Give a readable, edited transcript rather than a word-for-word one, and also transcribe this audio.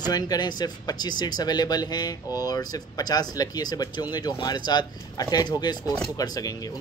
Join करें, सिर्फ 25 seats available हैं और सिर्फ 50 लकी ऐसे बच्चे होंगे जो हमारे साथ अटैच होकर इस कोर्स को कर सकेंगे।